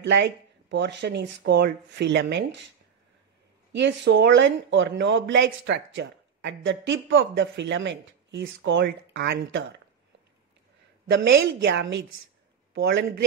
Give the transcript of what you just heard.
Like portion is called filament. A swollen or knob-like structure at the tip of the filament is called anther. The male gametes, pollen.